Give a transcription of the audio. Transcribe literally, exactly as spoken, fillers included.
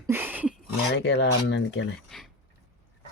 मी नाही केला, अण्णाने केलाय.